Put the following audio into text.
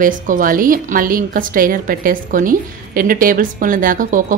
వేసుకోవాలి. మళ్ళీ ఇంకా స్ట్రైనర్ పెట్టేసుకొని 2 టేబుల్ స్పూన్ల దాకా కోకో